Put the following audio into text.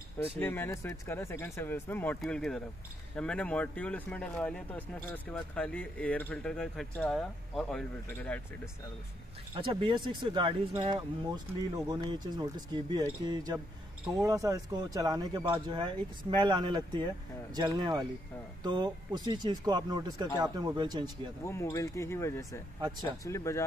तो इसलिए मैंने स्विच करा सेकंड सर्विस में मोट्यूल की तरफ। जब मैंने मोट्यूल इसमें डलवा लिया तो इसमें फिर उसके बाद खाली एयर फिल्टर का खर्चा आया और ऑयल फिल्टर का, that's it, इससे ज़्यादा कुछ नहीं। अच्छा, BS6 गाड़ीज में मोस्टली लोगों ने ये चीज़ नोटिस की भी है कि जब थोड़ा सा इसको चलाने के बाद जो है एक स्मेल आने लगती है जलने वाली, तो उसी चीज़ को आप नोटिस करके आपने मोबाइल चेंज किया था? वो मोबाइल की ही वजह से। अच्छा। एक्चुअली।